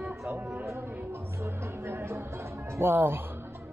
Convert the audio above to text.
Wow.